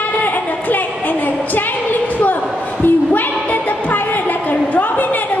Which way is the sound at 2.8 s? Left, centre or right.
Left.